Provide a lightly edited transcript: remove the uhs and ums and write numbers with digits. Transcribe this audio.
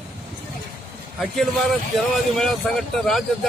ಅಖಿಲ ಭಾರತ ಜನವಾದಿ ಮಹಿಳಾ ಸಂಘಟನೆ ರಾಜ್ಯ.